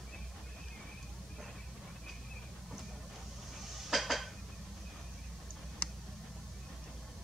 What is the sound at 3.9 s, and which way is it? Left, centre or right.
Dishes, centre.